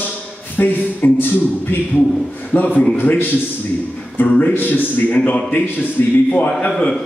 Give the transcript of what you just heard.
Faith in two people loving graciously, voraciously, and audaciously before I ever